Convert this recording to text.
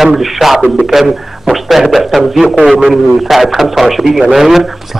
الشعب اللي كان مستهدف تمزيقه من ساعة 25 يناير.